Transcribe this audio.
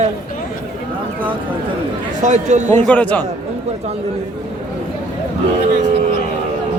46। কম করে চান। কম করে চান দিনি।